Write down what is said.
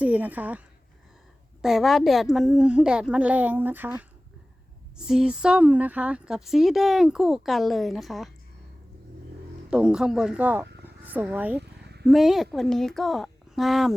นะคะ แต่ว่าแดดมันแรงนะคะ สีส้มนะคะ กับสีแดงคู่กันเลยนะคะ ตรงข้างบนก็สวย เมฆวันนี้ก็งาม